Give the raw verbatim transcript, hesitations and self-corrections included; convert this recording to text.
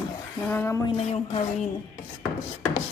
Nangangamoy na yung harina.